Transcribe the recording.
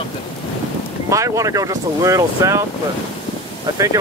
You might want to go just a little south, but I think